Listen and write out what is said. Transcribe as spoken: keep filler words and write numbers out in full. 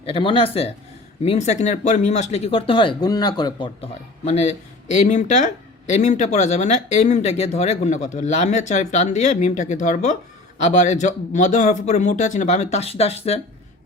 এটা মনে আছে? মিম সাকিনের পর মিম আসলে কি করতে হয়? গুন্না করে পড়তে হয়। মানে এই মিমটা এই মিমটা পড়া যাবে না, এই মিমটাকে ধরে গুন্না করতে হবে। লামে চার টান দিয়ে মিমটাকে ধরবো। আবার মধ্য হরফের পরে মোটা চিহ্ন বামে তাসদিদ আসছে।